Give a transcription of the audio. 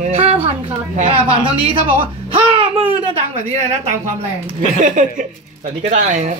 5,000ครับ 5,000เท่านี้ถ้าบอกว่า50,000นะดังแบบนี้เลยนะตามความแรง แบบนี้ก็ได้นะ